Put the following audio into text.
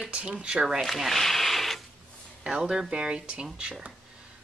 Tincture right now. Elderberry tincture.